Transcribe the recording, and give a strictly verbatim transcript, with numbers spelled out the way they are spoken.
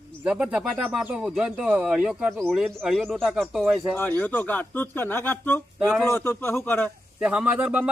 જબર ઝપાટા મારતો જોઈને તો અળિયો કરતો, ઓળી- અળિયો ડોટા કરતો હોય છે. અળિયો તો ગાંઠતો જ કે ના ગાંઠતો? એકલો હતો તો શું કરે? તે હમાદર.